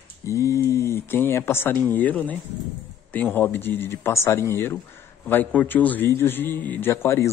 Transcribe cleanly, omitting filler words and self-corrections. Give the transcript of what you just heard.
E quem é passarinheiro, né? Tem o hobby de passarinheiro, vai curtir os vídeos de aquarismo.